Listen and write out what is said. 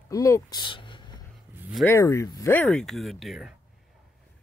Looks very, very good there.